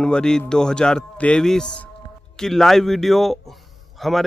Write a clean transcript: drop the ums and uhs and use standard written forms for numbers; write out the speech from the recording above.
जनवरी 2023 की live video हमारे।